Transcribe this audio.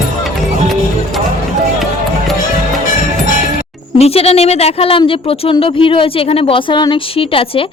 নিচেটা নেমে দেখালাম যে প্রচণ্ড ভিড় হয়েছে, এখানে বসার অনেক সিট আছে।